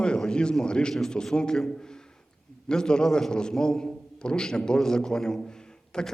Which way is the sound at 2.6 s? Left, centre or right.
Centre.